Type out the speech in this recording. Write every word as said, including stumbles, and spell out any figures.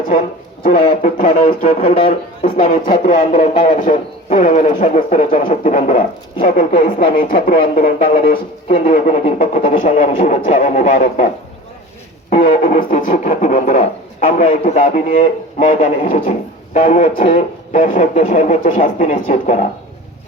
জুলাই অভ্যুত্থানের stake holder ইসলামী ছাত্র আন্দোলন বাংলাদেশের তৃণমূলের সর্বস্তরের জনশক্তি বন্ধুরা, সকলকে ইসলামী ছাত্র আন্দোলন বাংলাদেশ কেন্দ্রীয় কমিটির পক্ষ থেকে সংগ্রামী শুভেচ্ছা ও মোবারকবাদ। প্রিয় উপস্থিত শিক্ষার্থী বন্ধুরা, আমরা একটি দাবি নিয়ে ময়দানে এসেছি। দাবি হচ্ছে দর্শকদের সর্বোচ্চ শাস্তি নিশ্চিত করা।